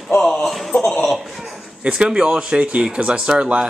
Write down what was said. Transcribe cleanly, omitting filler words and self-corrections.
Oh. It's gonna be all shaky because I started last.